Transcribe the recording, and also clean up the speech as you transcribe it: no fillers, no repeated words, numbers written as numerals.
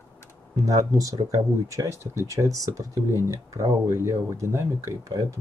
На 1/40 часть отличается сопротивление правого и левого динамика, и поэтому